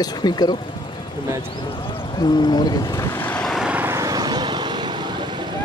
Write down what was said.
Swimming करो, match खेलो। और क्या।